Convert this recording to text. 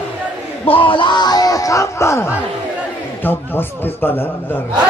मौलाए कंबर दम मस्त कलंदर।